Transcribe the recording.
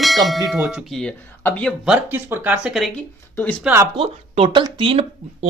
Complete हो चुकी है। अब ये वर्क किस प्रकार से करेगी, तो इसमें आपको टोटल 3